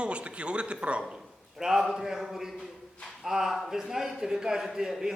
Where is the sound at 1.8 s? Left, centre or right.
Centre.